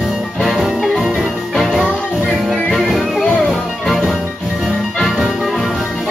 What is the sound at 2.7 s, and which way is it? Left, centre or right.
Music, centre.